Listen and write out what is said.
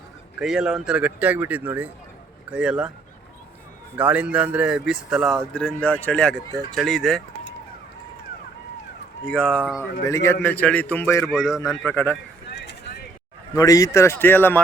ಕೈಯೆಲ್ಲ ಒಂಥರ ಗಟ್ಟಿಯಾಗಿಬಿಟ್ಟಿದ್ದು ನೋಡಿ ಕೈಯೆಲ್ಲ. ಗಾಳಿಯಿಂದ ಅಂದರೆ ಬೀಸುತ್ತಲ್ಲ, ಅದರಿಂದ ಚಳಿ ಆಗುತ್ತೆ. ಚಳಿ ಇದೆ ಈಗ. ಬೆಳಿಗ್ಗೆ ಆದ್ಮೇಲೆ ಚಳಿ ತುಂಬ ಇರ್ಬೋದು ನನ್ನ ಪ್ರಕಾರ. ನೋಡಿ, ಈ ಥರ ಸ್ಟೇ ಎಲ್ಲ.